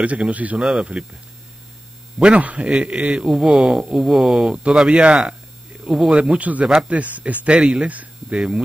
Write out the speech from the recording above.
Parece que no se hizo nada, Felipe. Bueno, todavía hubo muchos debates estériles de